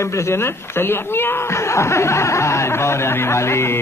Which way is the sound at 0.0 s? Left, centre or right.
Left.